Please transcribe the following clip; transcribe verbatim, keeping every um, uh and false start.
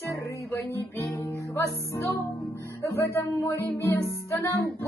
Рыба, не бей хвостом, в этом море место нам.